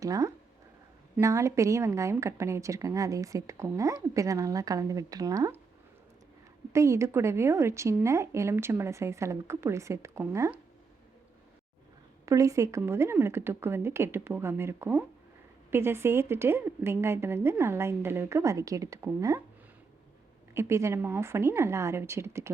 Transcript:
4 பெரிய வெங்காயம் கட் பண்ணி வச்சுருக்கேங்க, அதையும் சேர்த்துக்கோங்க. இப்போ இதை நல்லா கலந்து விட்டுடலாம். இப்போ இது கூடவே ஒரு சின்ன எலுமிச்சம்பழ சைஸ் அளவுக்கு புளி சேர்த்துக்கோங்க. புளி சேர்க்கும்போது நம்மளுக்கு தொக்கு வந்து கெட்டு போகாமல் இருக்கும். இப்போ இதை சேர்த்துட்டு வெங்காயத்தை வந்து நல்லா இந்த அளவுக்கு வதக்கி எடுத்துக்கோங்க. இப்போ இதை நம்ம ஆஃப் பண்ணி நல்லா ஆற வச்சு எடுத்துக்கலாம்.